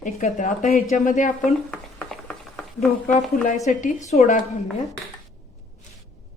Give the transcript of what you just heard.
एकत्र. आता ह्याच्यामध्ये आपण ढोकळा फुलायसाठी सोडा घालूया.